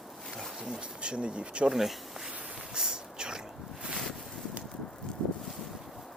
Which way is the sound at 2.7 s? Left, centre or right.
Centre.